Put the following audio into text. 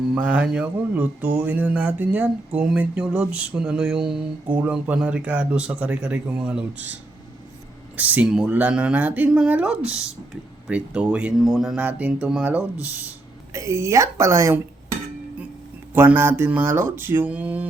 Samahan nyo ako, lutuin na natin yan. Comment nyo, Lods, kung ano yung kulang pa na rekado sa kare-kare ko, mga Lods. Simulan na natin, mga Lods. Prituhin muna natin to, mga Lods. Ayan pala yung kuha natin, mga Lods, yung